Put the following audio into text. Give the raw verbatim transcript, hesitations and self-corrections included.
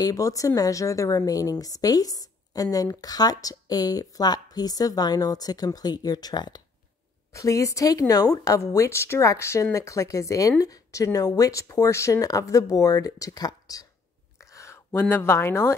Able to measure the remaining space and then cut a flat piece of vinyl to complete your tread. Please take note of which direction the click is in to know which portion of the board to cut. When the vinyl